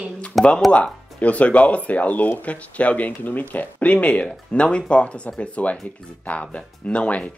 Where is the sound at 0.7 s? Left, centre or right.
Left.